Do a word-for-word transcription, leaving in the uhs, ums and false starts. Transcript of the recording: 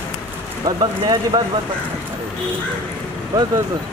बस बस नेहा जी, बस बस बस। बस बस बस।